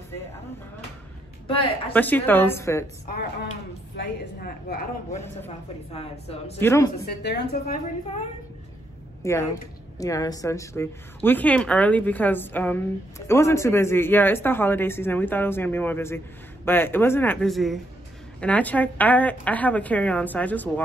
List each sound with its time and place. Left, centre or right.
1.5 s a woman's voice: centre
3.9 s a woman's voice: left; by 6.9 s centre
7.1 s a woman's voice: left
9.2 s a woman's voice: centre